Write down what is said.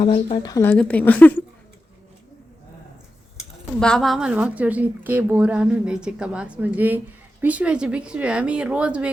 बाबाला पाठवावं लागत आहे मग. बाबा आम्हाला मागच्या वर्षी इतके बोर आणून द्यायचे का बास, म्हणजे पिशव्याचे पिशव्या आम्ही रोज.